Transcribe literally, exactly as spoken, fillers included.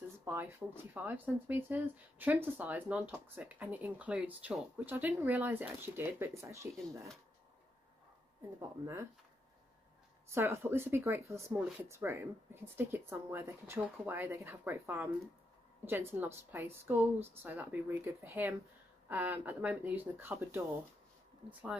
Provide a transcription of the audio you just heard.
By forty-five centimetres, trim to size, non-toxic, and it includes chalk, which I didn't realise it actually did, but it's actually in there, in the bottom there. So I thought this would be great for the smaller kids' room. We can stick it somewhere, they can chalk away, they can have great fun. Jensen loves to play schools, so that'd be really good for him. Um, at the moment they're using the cupboard door. It's like